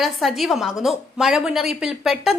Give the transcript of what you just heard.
സജീവമാകുന്നു. മഴ മുന്നറിയിപ്പിൽ പെട്ടെന്ന്.